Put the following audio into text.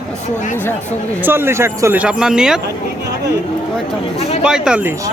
40 41। 40 41। আপনার নিয়ত? 45। 45।